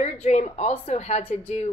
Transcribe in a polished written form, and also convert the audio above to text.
Third dream also had to do